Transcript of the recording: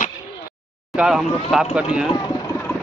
Car हम लोग साफ कर दिए हैं।